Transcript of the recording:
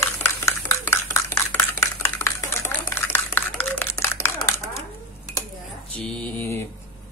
Wajib.